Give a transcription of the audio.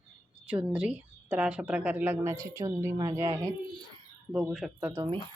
चुनरी. तर अशा प्रकारे लग्नाची चुनरी माझी आहे, बघू शकता तुम्ही.